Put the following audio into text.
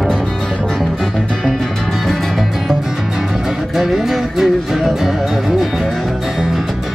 А на коленях лежала рука.